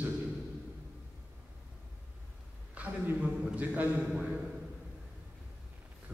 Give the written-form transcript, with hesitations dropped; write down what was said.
하느님은 언제까지는 뭐예요?